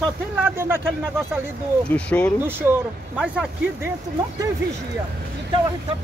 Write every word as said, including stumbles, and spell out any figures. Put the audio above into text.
Só tem lá dentro daquele negócio ali do, do choro. Do choro. Mas aqui dentro não tem vigia. Então a gente tá